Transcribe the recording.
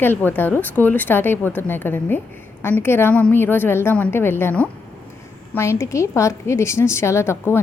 వెళ్ళిపోతారు. School start అయిపోతున్నాయి కదండి, అందుకే రా మమ్మీ ఈరోజు వెళ్దామంటే వెళ్ళాను. మా ఇంటికి పార్క్కి డిస్టెన్స్ చాలా తక్కువ.